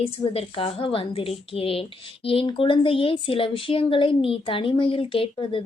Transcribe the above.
பேசுவதற்காக வந்திருக்கிறேன். என் குழந்தையே, சில விஷயங்களை நீ தனிமையில் கேட்பது.